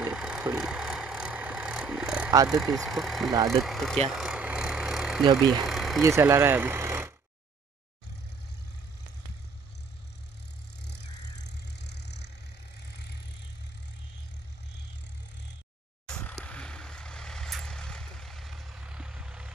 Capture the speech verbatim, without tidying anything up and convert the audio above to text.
थोड़ी आदत है इसको, मतलब आदत तो क्या जो भी है, ये चला रहा है अभी।